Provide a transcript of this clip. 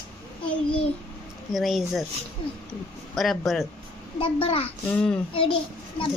Eraser, rubber. ഡബ്ബറാ? എവിടെ?